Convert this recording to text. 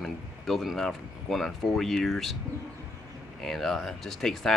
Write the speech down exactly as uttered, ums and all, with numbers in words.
Been building it now for going on four years, and uh, it just takes time.